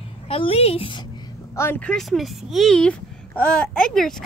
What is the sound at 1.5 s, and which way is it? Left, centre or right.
Speech, left.